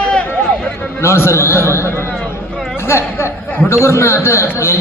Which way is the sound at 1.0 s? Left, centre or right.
Left.